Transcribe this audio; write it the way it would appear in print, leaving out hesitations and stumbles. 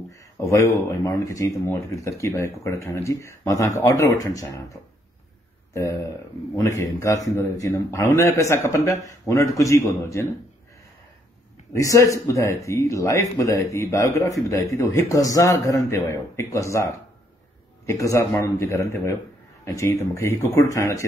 ويو ۽ ماڻهن کي چيائين ته مون وٽ هڪڙي ترڪيب آهي ڪڪڙ ٺاهڻ جي، مان توهان کان آرڊر وٺڻ چاهيان ٿو. ته هن کي انڪار ٿيندو رهيو، چيائين نه، هاڻي هن جا پئسا کپن پيا، هن وٽ ڪجهه ئي ڪونه هو. چيائين نه، ريسرچ ٻڌائي ٿي، لائيف ٻڌائي ٿي، بايوگرافي ٻڌائي ٿي ته هو 1000 گهرن تي ويو، 1000 ماڻهن جي گهرن تي ويو ۽ چيائين ته مون کي هي ڪڪڙ ٺاهڻ اچي.